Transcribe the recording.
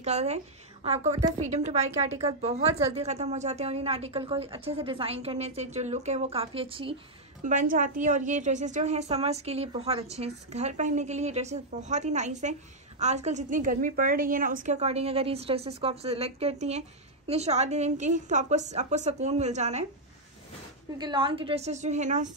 है। और आपको पता है freedom to bye के आर्टिकल बहुत जल्दी ख़त्म हो जाते हैं और इन आर्टिकल को अच्छे से डिज़ाइन करने से जो लुक है वो काफ़ी अच्छी बन जाती है। और ये ड्रेसेस जो हैं समर्स के लिए बहुत अच्छे हैं, घर पहनने के लिए ड्रेसेस बहुत ही नाइस हैं। आजकल जितनी गर्मी पड़ रही है ना उसके अकॉर्डिंग अगर इस ड्रेसेस को आप सेलेक्ट करती हैं निशात लिनन की तो आपको सुकून मिल जाना है, क्योंकि लॉन की ड्रेसेस जो है ना।